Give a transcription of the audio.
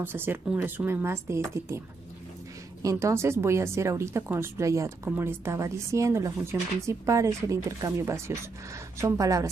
Vamos a hacer un resumen más de este tema. Entonces voy a hacer ahorita con el subrayado. Como le estaba diciendo, la función principal es el intercambio gaseoso. Son palabras.